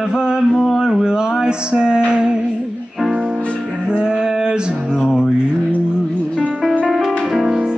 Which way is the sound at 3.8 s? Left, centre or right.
Right.